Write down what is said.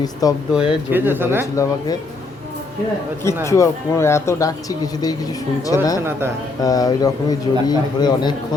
নিস্তব্ধ হয়ে জড়িয়ে ধরেছিল আমাকে। কিচ্ছু আর কোনো, এত ডাকছি কিছুতেই কিছু শুনছে না। ওই রকমই জড়িয়ে ধরে অনেকক্ষণ।